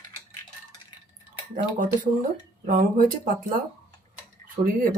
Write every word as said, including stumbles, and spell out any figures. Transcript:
দেখো কত সুন্দর রং হয়েছে, পাতলা শরীর।